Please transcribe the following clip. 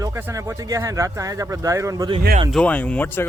લોકેશને પહોંચી ગયા છે ને રાતે અહીંયા જ આપણે દાયરો ને બધું છે. અને જોવા હું મોટરસાયકલ.